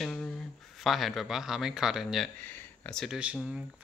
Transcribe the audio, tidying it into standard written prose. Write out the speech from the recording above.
500ပါ။ Harman Kardon ရဲ့ Citation။